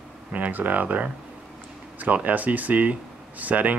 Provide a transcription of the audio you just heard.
Let me exit out of there. It's called SEC Setting.